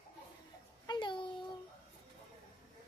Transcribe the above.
Hello.